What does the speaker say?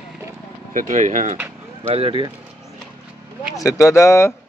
ସେତୁ ଭାଇ, ହଁ, ବାହାରି ଯାଅ ଟିକେ। ସେତୁଆ।